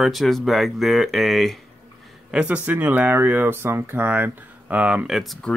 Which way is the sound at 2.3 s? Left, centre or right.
Right.